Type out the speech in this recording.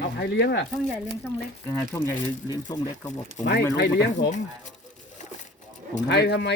เอาใครเลี้ยงล่ะ ช่องใหญ่เลี้ยงช่องเล็ก ช่องใหญ่เลี้ยงช่องเล็กเขาบอกผม ไม่ ไม่รู้ ใครเลี้ยงผม ผม ใครทำไม